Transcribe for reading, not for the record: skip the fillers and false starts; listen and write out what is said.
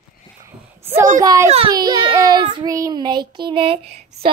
So guys, he is remaking it. So.